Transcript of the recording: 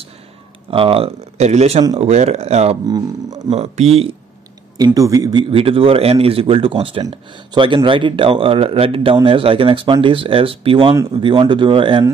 a relation where P into V to the power n is equal to constant. So I can write it down as, I can expand this as P1 V1 to the power n.